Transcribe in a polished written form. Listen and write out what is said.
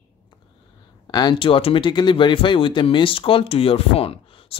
And to automatically verify with a missed call to your phone. So